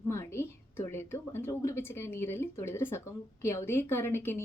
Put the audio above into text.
ಮಾಡಿ ತೊಳೆದು, ಅಂದರೆ ಉಗುರು ಬೆಚ್ಚಗಿನ ನೀರಲ್ಲಿ ತೊಳೆದರೆ ಸಾಕು. ಮುಖಕ್ಕೆ ಯಾವುದೇ ಕಾರಣಕ್ಕೆ.